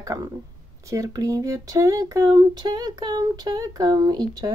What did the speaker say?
Cierpliwie czekam, czekam, czekam i czekam.